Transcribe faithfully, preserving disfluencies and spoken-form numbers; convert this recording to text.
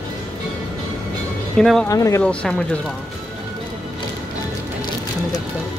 You know what? I'm gonna get a little sandwich as well. Let me get the.